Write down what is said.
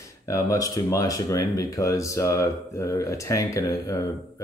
Much to my chagrin, because a tank and a